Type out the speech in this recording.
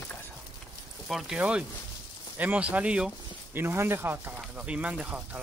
Casa. Porque hoy hemos salido y nos han dejado hasta las 2. Y me han dejado hasta las